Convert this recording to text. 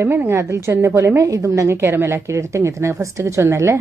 നിങ്ങൾ അതിൽ ചൊന്ന പോലെ ഇതും ഞങ്ങൾ കാരമലാക്കി എടുത്ത് ഇങ്ങനെ ഫസ്റ്റ് ചൊന്നല്ലേ.